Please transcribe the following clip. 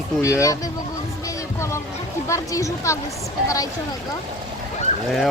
Zmieniamy w ogóle zmienił kolor, taki bardziej żółtawy z pomarańczowego. Nie.